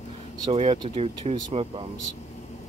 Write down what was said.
So we had to do two smoke bombs.